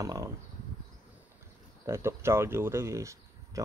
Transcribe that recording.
មកតែទុកចោលយូរទៅវា។